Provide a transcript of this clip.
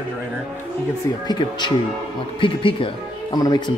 Refrigerator. You can see a Pikachu, like Pika Pika. I'm going to make some